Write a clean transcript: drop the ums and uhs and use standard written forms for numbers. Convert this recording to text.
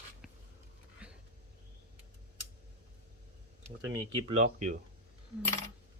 ก็จะมีกิ๊บล็อกอยู่